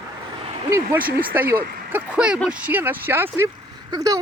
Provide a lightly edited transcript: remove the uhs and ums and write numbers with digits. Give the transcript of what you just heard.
У них больше не встает. Какой мужчина счастлив, когда